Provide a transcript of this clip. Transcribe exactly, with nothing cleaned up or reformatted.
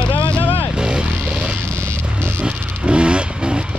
Давай, давай!